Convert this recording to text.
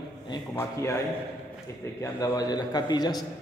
como aquí hay, que anda Valle de las Capillas.